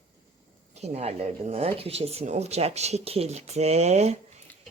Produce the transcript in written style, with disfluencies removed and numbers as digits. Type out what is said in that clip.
Kenarlarını, köşesini olacak şekilde.